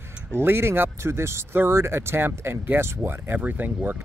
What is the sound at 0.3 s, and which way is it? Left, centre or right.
Speech, right.